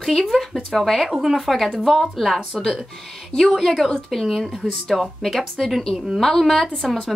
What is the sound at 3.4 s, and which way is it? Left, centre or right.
Speech, centre.